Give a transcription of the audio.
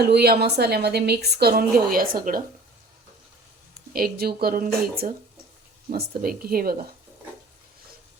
घालू या मसाल्यामध्ये, मिक्स करून घेऊया सगळं, एकजीव करून घ्यायचं मस्तपैकी. हे बघा.